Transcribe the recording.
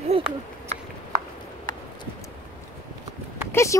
Chris, you